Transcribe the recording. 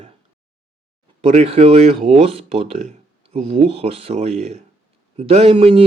Прихили, Господи, вухо своє, дай мені.